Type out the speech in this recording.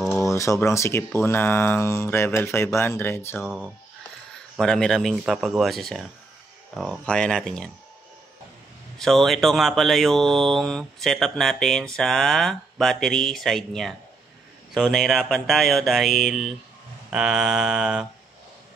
So, sobrang sikip po ng Rebel 500. So, marami-raming papagawa si sir. So, kaya natin yan. So, ito nga pala yung setup natin sa battery side niya. So, nahirapan tayo dahil